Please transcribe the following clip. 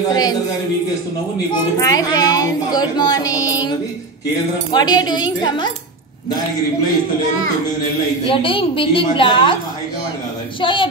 Friends. గారిని వీకేస్తున్నావు, నీ కొడుకు. Hi friends, good morning. కేంద్రం What are you doing, Summer? దానికి రిప్లై ఇస్తలేరు, 9 నెలలు అయింది. You're doing building blocks. High command కాదా? Show your